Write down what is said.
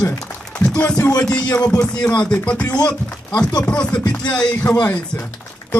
Хто сьогодні є в обласній раді патріот, а хто просто петляє і ховається.